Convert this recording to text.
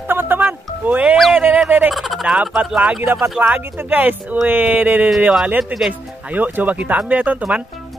Teman-teman. Wih, deh. Dapat lagi tuh guys. Wih, deh. Wah, lihat tuh guys. Ayo coba kita ambil ya teman-teman.